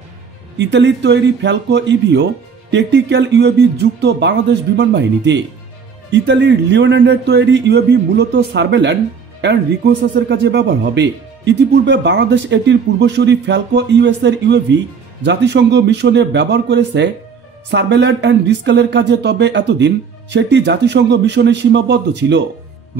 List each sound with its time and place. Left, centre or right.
0.6 s speech: right